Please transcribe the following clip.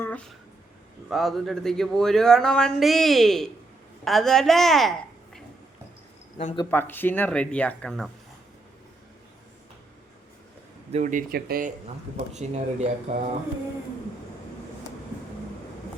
അതിന്റെ അടുത്തേക്ക് പോരുവാണോ വണ്ടി? അതല്ലേ, നമുക്ക് പക്ഷീനെ റെഡിയാക്കണം. ഇത് ഇവിടെ ഇരിക്കട്ടെ, നമുക്ക് പക്ഷീനെ റെഡിയാക്കാം.